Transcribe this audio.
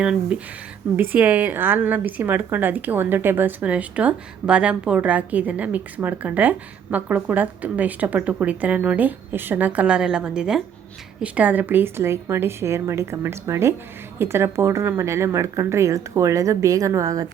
ಬಿಸಿ ಹಾಲನ್ನ ಬಿಸಿ ಮಾಡ್ಕೊಂಡು ಅದಕ್ಕೆ 1 ಟೇಬಲ್ ಸ್ಪೂನಷ್ಟು ಬಾದಾಮ್ ಪೌಡ್ರ್ ಹಾಕಿ ಇದನ್ನು ಮಿಕ್ಸ್ ಮಾಡ್ಕೊಂಡ್ರೆ ಮಕ್ಕಳು ಕೂಡ ತುಂಬ ಇಷ್ಟಪಟ್ಟು ಕುಡಿತಾರೆ. ನೋಡಿ, ಎಷ್ಟು ಚೆನ್ನಾಗಿ ಕಲರೆಲ್ಲ ಬಂದಿದೆ. ಇಷ್ಟ ಆದರೆ ಪ್ಲೀಸ್ ಲೈಕ್ ಮಾಡಿ, ಶೇರ್ ಮಾಡಿ, ಕಮೆಂಟ್ಸ್ ಮಾಡಿ. ಈ ಥರ ಪೌಡ್ರನ್ನ ಮನೆಯಲ್ಲೇ ಮಾಡ್ಕೊಂಡ್ರೆ ಹೆಲ್ತ್ಗೂ ಒಳ್ಳೆಯದು, ಬೇಗನೂ ಆಗುತ್ತೆ.